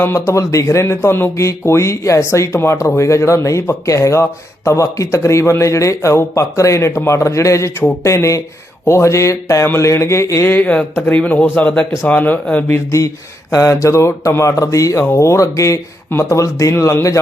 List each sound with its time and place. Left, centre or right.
0.0 s speech: left
10.4 s a man's voice: left
12.7 s speech: left